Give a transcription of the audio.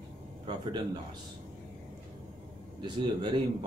Profit and loss. This is a very important.